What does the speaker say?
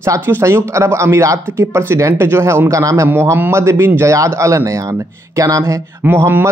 साथियों संयुक्त अरब अमीरात के प्रेसिडेंट जो है उनका नाम है मोहम्मद बिन जयाद अल नयान। क्या नाम है? मोहम्मद।